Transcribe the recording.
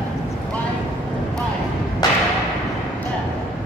Right, right, left, left.